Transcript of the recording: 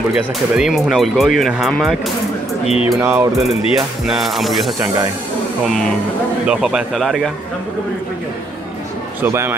Hamburguesas que pedimos, una bulgogi, una hamac y una orden del día, una hamburguesa Shanghai con dos papas esta larga, sopa de maíz.